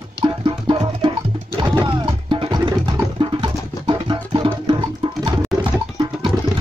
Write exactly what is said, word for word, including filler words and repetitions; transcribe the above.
(no speech)